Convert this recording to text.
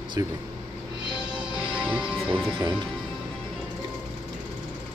Zebra. Four of a kind.